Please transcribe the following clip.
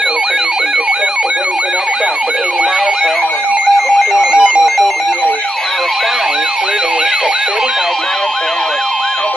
Producing destructive winds in excess of 80 miles per hour. This storm was located near East Palestine, moving east at 45 miles per hour.